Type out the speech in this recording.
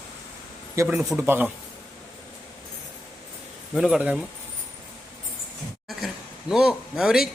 எப்படின்னு ஃபுட்டு பார்க்கலாம். Menu card காமிமா. No Maverick.